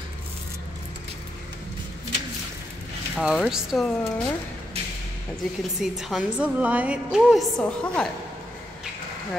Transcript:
Our store. As you can see, tons of light. Oh, it's so hot.